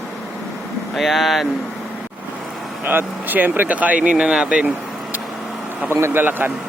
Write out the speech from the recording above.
Ayan. At syempre kakainin na natin kapag naglalakad.